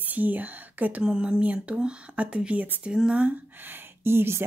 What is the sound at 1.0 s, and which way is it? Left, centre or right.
Speech, centre.